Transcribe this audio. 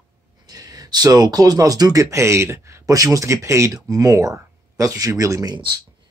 So closed mouths do get paid, but she wants to get paid more. That's what she really means.